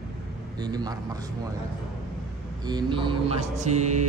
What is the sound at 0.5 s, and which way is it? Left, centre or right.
Speech, centre.